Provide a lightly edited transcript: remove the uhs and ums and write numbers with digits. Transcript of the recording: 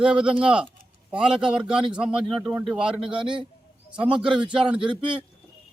అదేవిధంగా పాలక వర్గానికి సంబంధించినటువంటి వారిని కానీ సమగ్ర విచారణ జరిపి.